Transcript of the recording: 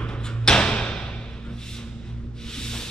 (no speech)